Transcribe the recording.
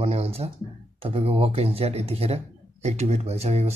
पर्ने हुन्छ। तपाईको ओके च्याट यतिखेर एक्टिभेट भइसकेको।